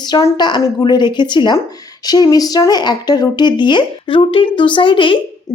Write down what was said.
মিশ্রণটা আমি গুলে রেখেছিলাম সেই মিশ্রণে একটা রুটি দিয়ে রুটির দু সাইডেই।